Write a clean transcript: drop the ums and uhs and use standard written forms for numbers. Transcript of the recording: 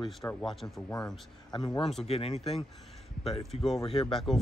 Start watching for worms. I mean, worms will get anything, but if you go over here, back over.